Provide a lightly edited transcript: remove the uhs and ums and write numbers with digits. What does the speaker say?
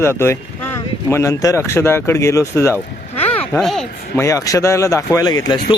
जातोय, मग नंतर अक्षदाकडे गेलोस तर जाऊ. हा. मग हे अक्षदाला दाखवायला घेतलास तू?